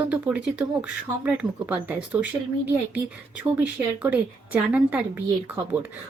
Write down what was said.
অত্যন্ত পরিচিত মুখ সম্রাট মুখোপাধ্যায় সোশ্যাল মিডিয়ায় একটি ছবি শেয়ার করে জানান তার বিয়ের খবর।